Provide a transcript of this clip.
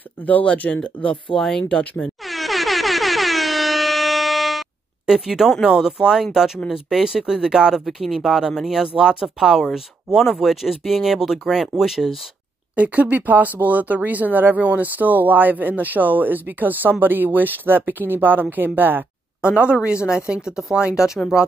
The legend, the Flying Dutchman. If you don't know, the Flying Dutchman is basically the god of Bikini Bottom, and he has lots of powers, one of which is being able to grant wishes. It could be possible that the reason that everyone is still alive in the show is because somebody wished that Bikini Bottom came back. Another reason I think that the Flying Dutchman brought